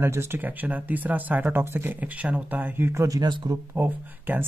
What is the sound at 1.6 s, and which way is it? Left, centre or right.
Speech, right.